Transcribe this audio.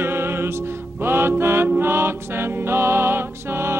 But that knocks and knocks.